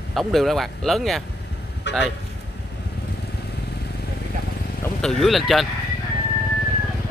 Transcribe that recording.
Đóng đều các bạn, lớn nha. Đây. Đóng từ dưới lên trên.